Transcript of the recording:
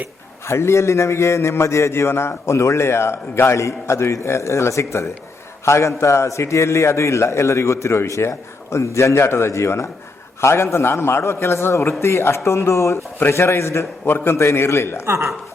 ಹಳ್ಳಿಯಲ್ಲಿ ನಮಗೆ ನೆಮ್ಮದಿಯ ಜೀವನ, ಒಂದು ಒಳ್ಳೆಯ ಗಾಳಿ, ಅದು ಎಲ್ಲ ಸಿಗ್ತದೆ. ಹಾಗಂತ ಸಿಟಿಯಲ್ಲಿ ಅದು ಇಲ್ಲ, ಎಲ್ಲರಿಗೂ ಗೊತ್ತಿರುವ ವಿಷಯ, ಒಂದು ಜಂಜಾಟದ ಜೀವನ. ಹಾಗಂತ ನಾನು ಮಾಡುವ ಕೆಲಸದ ವೃತ್ತಿ ಅಷ್ಟೊಂದು ಪ್ರೆಷರೈಸ್ಡ್ ವರ್ಕ್ ಅಂತ ಏನು ಇರಲಿಲ್ಲ.